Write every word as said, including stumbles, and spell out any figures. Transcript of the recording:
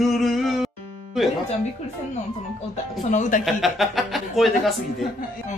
る。ちゃんびっくりせんの、その歌、その歌聞いて。声でかすぎて。うん。